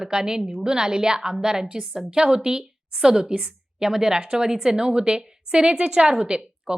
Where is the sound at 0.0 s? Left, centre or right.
Centre.